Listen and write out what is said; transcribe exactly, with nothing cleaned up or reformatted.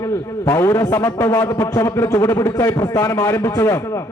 പൗരസമത്വവാദ പ്രക്ഷോഭത്തിന് ചുവട് പിടിച്ചായി പ്രസ്ഥാനം ആരംഭിച്ചത്.